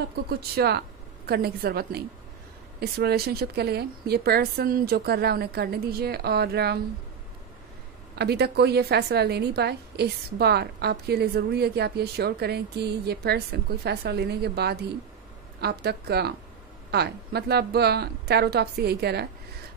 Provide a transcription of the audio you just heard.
आपको कुछ करने की ज़रूरत नहीं इस रिलेशनशिप के लिए। ये पर्सन जो कर रहा है उन्हें करने दीजिए और अभी तक कोई ये फैसला ले नहीं पाए। इस बार आपके लिए ज़रूरी है कि आप ये श्योर करें कि ये पर्सन कोई फैसला लेने के बाद ही आप तक आए। मतलब टैरो तो आपसे यही कह रहा है।